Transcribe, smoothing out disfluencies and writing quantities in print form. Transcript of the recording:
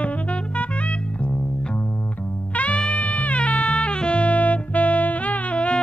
(no speech)